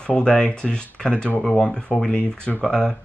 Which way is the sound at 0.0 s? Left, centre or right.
Centre.